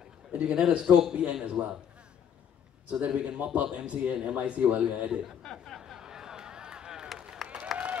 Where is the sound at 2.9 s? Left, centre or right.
Right.